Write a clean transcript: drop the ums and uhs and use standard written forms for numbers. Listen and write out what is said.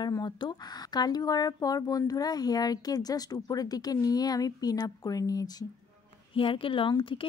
মতো। কার্লি করার পর বন্ধুরা হেয়ারকে জাস্ট উপরের দিকে নিয়ে আমি পিন আপ করে নিয়েছি। হেয়ারকে লং থেকে।